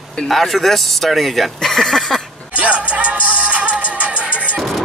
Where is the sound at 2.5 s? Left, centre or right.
Right.